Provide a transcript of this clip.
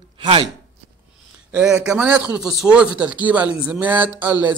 حي. كمان يدخل الفوسفور في تركيب الانزيمات.